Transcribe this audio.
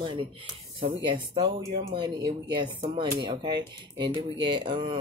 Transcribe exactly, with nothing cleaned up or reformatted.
Money. So we got stole your money and we got some money, okay? And then we got um.